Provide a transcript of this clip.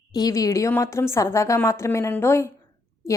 ఈ వీడియో మాత్రం సరదాగా మాత్రమేనండోయ్.